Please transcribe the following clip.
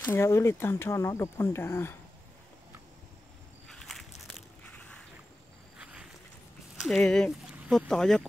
Yog wb li tag nrho no rau puag nrad. Es puag tod yog.